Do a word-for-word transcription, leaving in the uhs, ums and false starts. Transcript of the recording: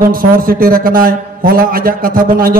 ᱵᱚᱱ ᱥᱚᱦᱚᱨ ᱥᱮᱴᱮᱨ ᱟᱠᱟᱱᱟᱭ ᱦᱚᱞᱟ ᱟᱡᱟᱜ ᱠᱟᱛᱷᱟ ᱵᱚᱱ ᱟᱸᱡᱚᱢ।